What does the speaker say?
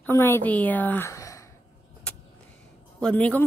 Hôm nay thì vườn mình có.